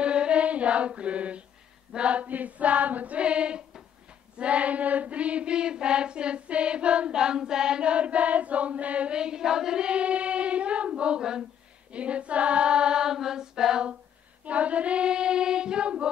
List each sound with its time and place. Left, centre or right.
0.0 s mantra: centre
2.0 s child singing: right
11.9 s choir: centre
14.4 s child singing: right